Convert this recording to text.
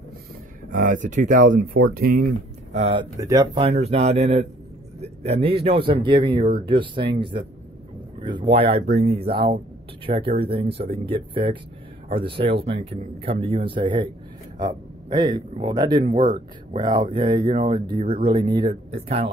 It's a 2014. The Depthfinder's not in it. And these notes I'm giving you are just things that is why I bring these out to check everything so they can get fixed, or the salesman can come to you and say, hey, well, that didn't work. Well, yeah, you know, do you really need it? It's kind of